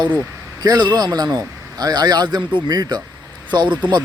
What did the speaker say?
ಅವರು ಕೇಳಿದ್ರು. ಆಮೇಲೆ ನಾನು I asked them to meet. So ಅವರು ತುಂಬ.